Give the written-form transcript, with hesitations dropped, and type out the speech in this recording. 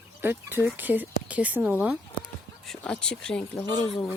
Öttüğü kesin olan şu açık renkli horozumuz.